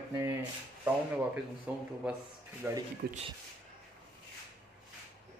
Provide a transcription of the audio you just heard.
अपने टाउन में वापस घुसा हूँ, तो बस गाड़ी की कुछ।